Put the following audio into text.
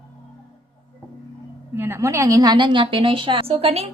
Nga na mo ni ang ilhanan nga Pinoy siya. So kaning